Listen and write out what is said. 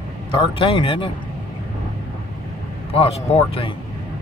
13, isn't it? Plus 14.